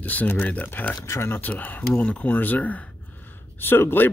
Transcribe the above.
Disintegrate that pack. I'm trying not to ruin the corners there. So,